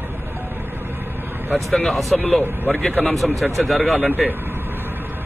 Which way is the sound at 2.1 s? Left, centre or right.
Left.